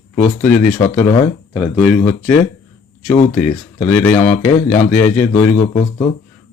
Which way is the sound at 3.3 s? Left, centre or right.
Centre.